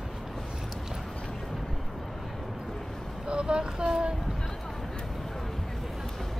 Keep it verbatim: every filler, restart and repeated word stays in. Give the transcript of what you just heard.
Åh, vad skönt.